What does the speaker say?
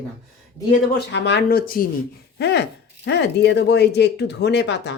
না। দিয়ে দেবো সামান্য চিনি, হ্যাঁ হ্যাঁ, দিয়ে দেবো এই যে একটু ধনে পাতা।